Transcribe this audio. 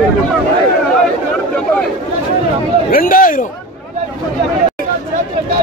2000.